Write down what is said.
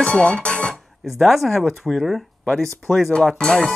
This one, it doesn't have a tweeter, but it plays a lot nicer.